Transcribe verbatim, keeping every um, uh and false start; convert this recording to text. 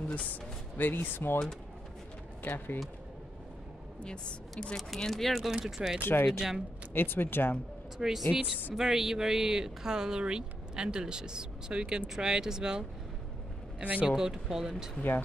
This very small cafe. Yes, exactly. And we are going to try it with Try it. Jam. It's with jam. It's very sweet, It's very, very calorie and delicious. So you can try it as well when So, you go to Poland. Yeah.